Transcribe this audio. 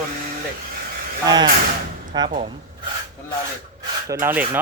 ชนเหล็ก ครับผม ชนราวเหล็ก ชนราวเหล็กเนาะ